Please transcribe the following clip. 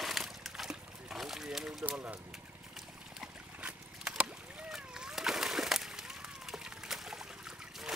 তুই এনে উল্টে পাল্টা আসবি।